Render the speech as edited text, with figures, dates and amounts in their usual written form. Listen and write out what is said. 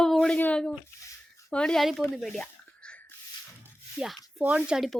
ഫോണിങ്ങനെ phone ചാടി പോകുന്ന പേടിയാ. യാ, ഫോൺ ചാടി.